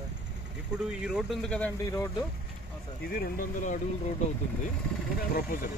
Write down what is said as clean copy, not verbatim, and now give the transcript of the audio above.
ఇప్పుడు ఈ రోడ్డు ఉంది కదండి, ఈ రోడ్డు ఇది 200 అడుగుల రోడ్డు అవుతుంది ప్రపోజల్.